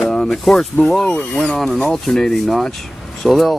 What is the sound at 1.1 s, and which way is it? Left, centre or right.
Speech, left.